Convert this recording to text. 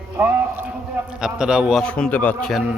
আপনারা ওয়াজ শুনতে পাচ্ছেন।